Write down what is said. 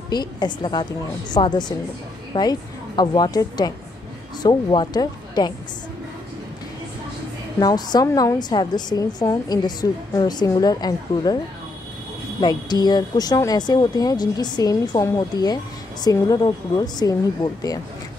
पे एस लगा देंगे, fathers in law, right. A water tank, so water tanks. Now some nouns have the same form in the singular and plural, like deer. कुछ noun ऐसे होते हैं जिनकी same ही form होती है, सिंगुलर और प्लूरल सेम ही बोलते हैं।